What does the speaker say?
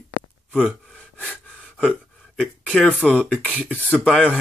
Careful, it's a biohazard.